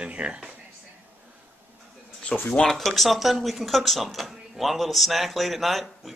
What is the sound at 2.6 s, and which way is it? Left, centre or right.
Speech, centre.